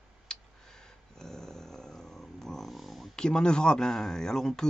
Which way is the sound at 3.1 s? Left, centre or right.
Left.